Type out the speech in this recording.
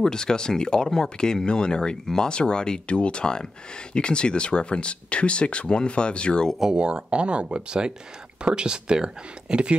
We're discussing the Audemars Piguet Millenary Maserati Dual Time. You can see this reference 26150OR on our website. Purchase it there. And if you